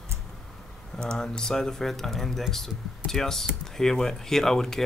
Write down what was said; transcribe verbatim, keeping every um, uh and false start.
And inside of it an index dot T S. Here, here I will care.